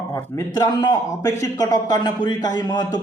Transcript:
मित्रांनो, अपेक्षित cut off काढण्यापूर्वी काही महत्त्व.